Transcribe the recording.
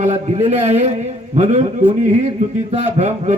दिलेले आहे. म्हणून कोणीही चुकीचा भ्रम.